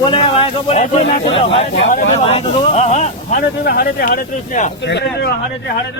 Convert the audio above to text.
હા, 37, 37, 37 ને 37, 37.